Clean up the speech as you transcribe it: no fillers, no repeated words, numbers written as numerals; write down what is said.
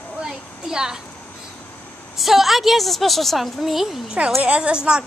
Like, yeah. So Aggie has a special song for me. Apparently, it's not.